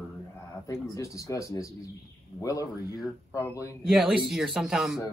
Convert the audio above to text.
I think we were just discussing this, well over a year, probably. Yeah, at least a year. Sometime.